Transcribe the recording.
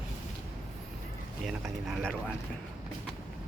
Yan ang kanilang laruan.